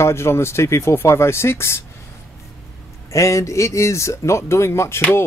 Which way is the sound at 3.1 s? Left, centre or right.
Left.